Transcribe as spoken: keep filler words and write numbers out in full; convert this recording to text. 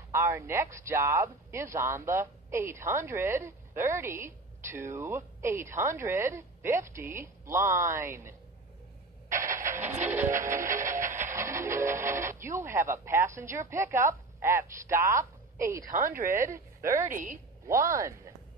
Our next job is on the eight hundred thirty to eight hundred fifty line. You have a passenger pickup at stop eight hundred thirty-one.